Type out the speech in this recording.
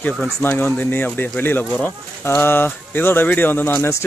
Okay friends, நாங்கள் வந்து இன்னி அப்படியே வெளியில் போகிறோம். இதோட வீடியோ வந்து நான் நெக்ஸ்ட்.